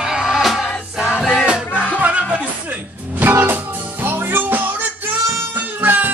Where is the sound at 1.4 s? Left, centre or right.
Right.